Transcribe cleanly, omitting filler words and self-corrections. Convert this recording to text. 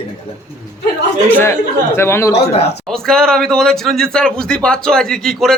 Sir, বন্ধ করে দিচ্ছি। নমস্কার, আমি তোমাদের চিরঞ্জিত স্যার। বুঝতেই পারছো আজকে কি করে।